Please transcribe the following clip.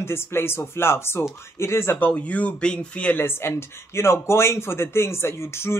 This place of love. So it is about you being fearless and, you know, going for the things that you truly